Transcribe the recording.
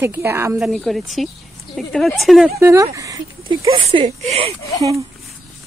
থেকে আমদানি করেছি, দেখতে পাচ্ছেন আপনারা, ঠিক আছে।